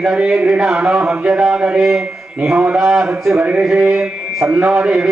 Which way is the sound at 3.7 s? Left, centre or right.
Centre.